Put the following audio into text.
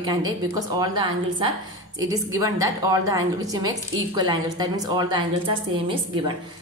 Can take, because all the angles are, it is given that all the angle which makes equal angles, that means all the angles are same is given.